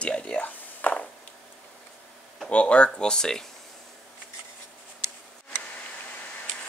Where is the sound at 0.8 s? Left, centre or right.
Left.